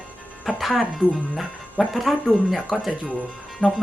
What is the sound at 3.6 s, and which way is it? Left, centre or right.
Speech, left.